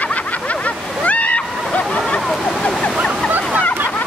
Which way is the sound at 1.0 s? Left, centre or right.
Left.